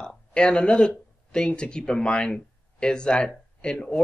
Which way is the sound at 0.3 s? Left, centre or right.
Centre.